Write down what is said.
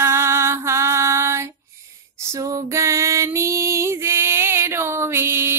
हाय। सुगनी जे रोवे।